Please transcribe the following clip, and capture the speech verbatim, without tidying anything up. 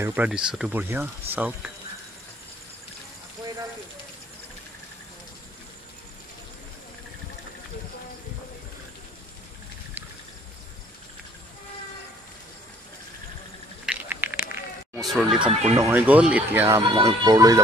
বাহিৰৰ পৰা দৃশ্যটো বঢ়িয়া, চাওক। চুৰুলি সম্পূৰ্ণ হৈ গ'ল। এতিয়া মই ওপৰলৈ যাব।